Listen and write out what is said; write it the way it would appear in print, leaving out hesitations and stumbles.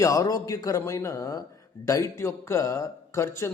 ఆరోగ్యకరమైన డైట్ యొక్క ఖర్చు.